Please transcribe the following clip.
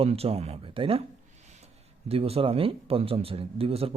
পঞ্চম হবে, তাই না? 2 বছর আমি পঞ্চম শ্রেণী, 2 বছর।